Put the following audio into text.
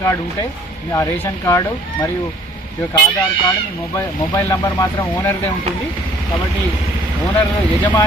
Card ఉంటే ఆ ration card మరియు ఈ యొక్క ఆధార్ కార్డు, మీ మొబైల్ నెంబర్ మాత్రం ఓనర్దే ఉంటుంది. కాబట్టి ఓనర్ యజమాని.